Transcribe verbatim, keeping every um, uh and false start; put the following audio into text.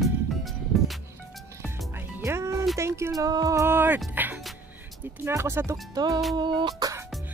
Ayan, thank you Lord. Dito na ako sa tuktok.